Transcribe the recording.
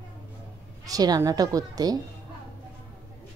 সে রান্নাটা করতে।